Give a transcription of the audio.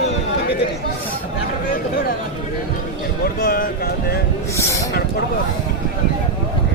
పడుకో.